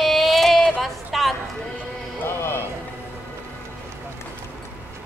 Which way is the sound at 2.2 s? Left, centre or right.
Left.